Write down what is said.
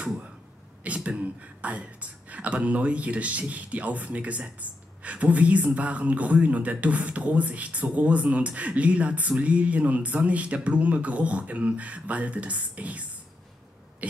Ich bin alt, aber neu jede Schicht, die auf mir gesetzt. Wo Wiesen waren grün und der Duft rosig zu Rosen und lila zu Lilien und sonnig der Blume Geruch im Walde des Ichs.